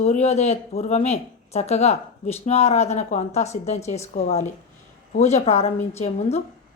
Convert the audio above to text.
సూర్యోదయ పూర్వమే చక్కగా విష్ణు ఆరాధనకు అంతా సిద్ధం చేసుకోవాలి. పూజ ప్రారంభించే ముందు.